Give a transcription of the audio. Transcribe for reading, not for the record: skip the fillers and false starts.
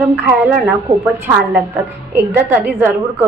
खायला ना खूपच छान लागतात. एकदा तरी जरूर.